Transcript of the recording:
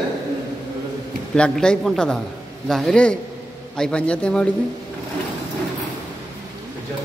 Plug type ఉంటుందా? రే అవి పని చేస్తే ఏమడికి.